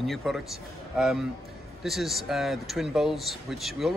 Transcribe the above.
New products. This is the twin bowls, which we already